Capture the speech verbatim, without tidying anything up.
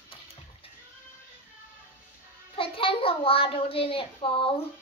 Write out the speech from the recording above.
Pretend the water didn't fall.